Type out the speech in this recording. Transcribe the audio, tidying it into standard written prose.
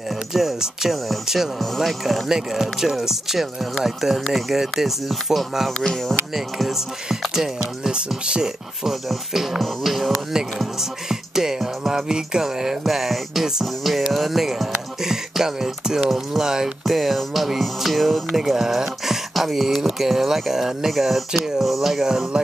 Just chillin', chillin' like a nigga, just chillin' like the nigga. This is for my real niggas. Damn, this some shit for the real, real niggas. Damn, I be coming back. This is real nigga. Coming to 'em life. Damn, I be chill nigga. I be looking like a nigga, chill like a.